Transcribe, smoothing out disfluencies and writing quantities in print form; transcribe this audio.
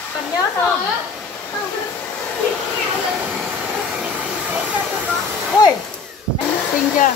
Còn nhớ không? Ui, xinh chưa?